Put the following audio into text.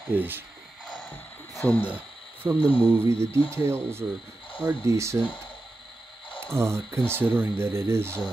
is from the movie. The details are decent, considering that it is